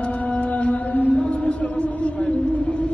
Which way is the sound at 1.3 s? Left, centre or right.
Left.